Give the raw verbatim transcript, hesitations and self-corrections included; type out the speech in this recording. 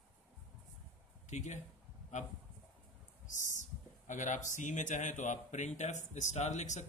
ठीक है। अब अगर आप सी में चाहें तो आप print F star लिख सकते।